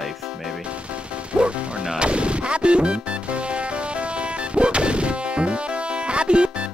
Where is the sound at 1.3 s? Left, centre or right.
Right.